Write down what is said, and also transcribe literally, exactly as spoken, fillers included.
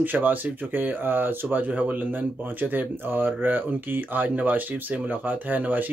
शहबाज शरीफ चूँकि सुबह जो है वो लंदन पहुँचे थे और उनकी आज नवाज शरीफ से मुलाकात है। नवाज।